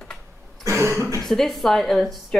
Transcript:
So this slide illustrates